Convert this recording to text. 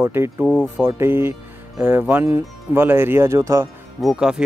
42, 41 वाला एरिया जो था वो काफ़ी।